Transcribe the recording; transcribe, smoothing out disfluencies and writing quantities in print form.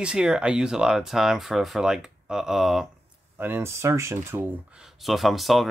These here I use a lot of time for like an insertion tool. So if I'm soldering